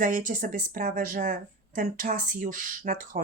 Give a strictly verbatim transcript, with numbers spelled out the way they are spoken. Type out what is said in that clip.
Zdajecie sobie sprawę, że ten czas już nadchodzi.